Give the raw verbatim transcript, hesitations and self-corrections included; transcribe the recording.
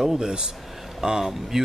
This um,